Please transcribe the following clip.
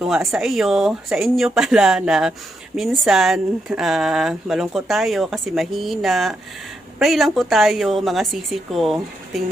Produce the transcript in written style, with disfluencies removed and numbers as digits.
Ko nga sa iyo, sa inyo pala na minsan malungkot tayo kasi mahina. Pray lang po tayo, mga sisi ko. Tingnan.